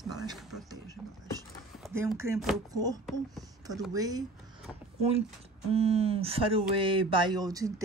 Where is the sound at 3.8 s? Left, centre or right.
Centre.